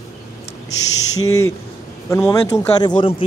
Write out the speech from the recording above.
Și în momentul în care vor împlini